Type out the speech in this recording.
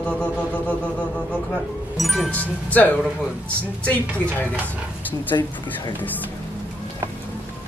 더 그만. 아무튼 진짜 여러분 진짜 이쁘게 잘 됐어요. 진짜 이쁘게 잘 됐어요.